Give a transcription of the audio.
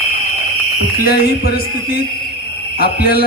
कुठल्याही परिस्थितीत आपल्याला.